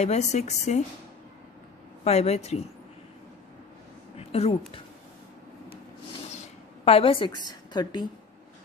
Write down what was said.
By 6 से pi by 3 root pi by 6 30।